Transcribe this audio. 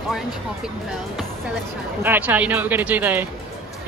Orange popping bells. So let's try. All right, Char, you know what we're going to do though?